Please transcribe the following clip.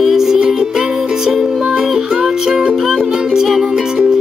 Lizzie Bennet, in my heart you're a permanent tenant.